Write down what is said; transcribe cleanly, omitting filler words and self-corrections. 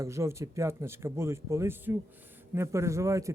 Жовті п'ятнишка будуть по листю, не переживайте.